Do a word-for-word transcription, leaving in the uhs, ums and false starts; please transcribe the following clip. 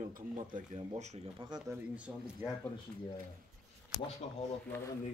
Qimmat ekan, boshqa ekan. Faqat hali insonni gapirishiga, boshqa holatlarga.